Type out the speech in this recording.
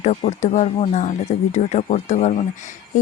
করতে পারবো, না হলে তো ভিডিওটা করতে পারবো না। এই।